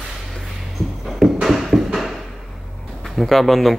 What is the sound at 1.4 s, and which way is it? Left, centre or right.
Music, centre.